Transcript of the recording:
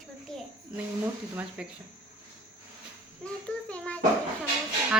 छोटी आहे. नाही, मोठी तू माझ्यापेक्षा. नाही, तूच आहे माझ्यापेक्षा मोठी.